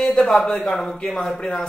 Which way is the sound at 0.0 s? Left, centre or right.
Centre.